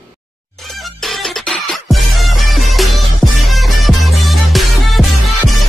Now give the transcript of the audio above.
(no speech)